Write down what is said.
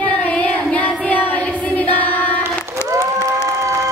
네, 안녕하세요. 엘립스입니다.